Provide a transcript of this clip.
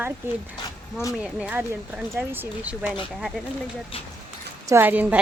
Market mummy અને આર્યન ત્રણ જાવી છે. વિશુભાઈને કઈ હારે નથી લઈ જતા. જો આર્યનભાઈ.